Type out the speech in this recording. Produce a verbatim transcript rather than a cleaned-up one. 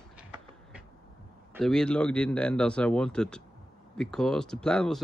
The vlog didn't end as I wanted because the plan was.